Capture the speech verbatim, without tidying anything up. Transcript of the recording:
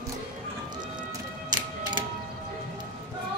(no speech)